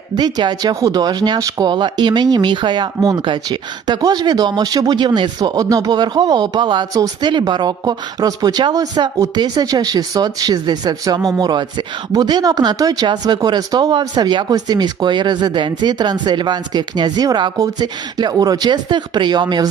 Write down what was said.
Дитяча художня школа імені Міхая Мункачі. Також відомо, що будівництво одноповерхового палацу у стилі барокко розпочалося у 1667 році. Будинок на той час використовувався в якості міської резиденції трансильванських князів Раковці для урочистих прийомів.